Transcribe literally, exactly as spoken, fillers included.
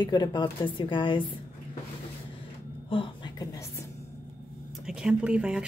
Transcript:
Good about this, you guys. Oh my goodness. I can't believe I actually